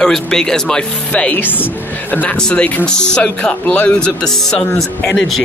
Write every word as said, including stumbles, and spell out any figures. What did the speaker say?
Are as big as my face, and that's so they can soak up loads of the sun's energy.